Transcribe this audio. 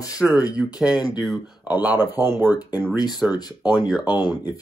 Sure, you can do a lot of homework and research on your own if